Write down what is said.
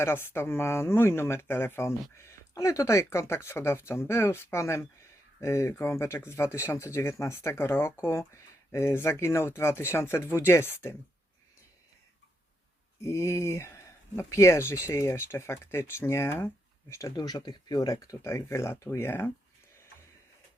Teraz to ma mój numer telefonu. Ale tutaj kontakt z hodowcą był, z panem. Gołąbeczek z 2019 roku. Zaginął w 2020. I no pierzy się jeszcze faktycznie. Jeszcze dużo tych piórek tutaj wylatuje.